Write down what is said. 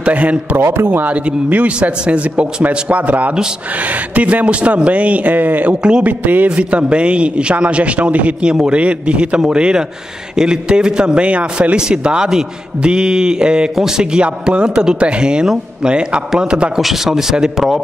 Terreno próprio, uma área de 1.700 e poucos metros quadrados. Tivemos também, o clube teve também, já na gestão de Rita Moreira, ele teve também a felicidade de conseguir a planta do terreno, né, a planta da construção de sede própria.